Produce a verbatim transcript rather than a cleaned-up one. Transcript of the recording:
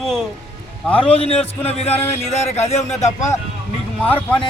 నువ్వు ఆ రోజు నేర్చుకున్న విధానమే నీ దగ్గరకు అదే ఉన్నది తప్ప నీకు మార్పు అనే.